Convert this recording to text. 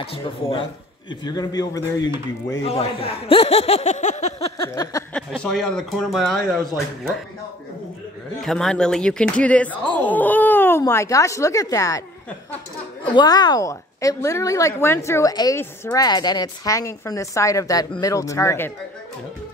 Before. If you're going to be over there, you need to be way back there. Okay. I saw you out of the corner of my eye. I was like, what? Ready? Come on, Lily, you can do this. Oh my gosh, look at that. Wow. It literally like went through a thread and it's hanging from the side of that middle target. Yep.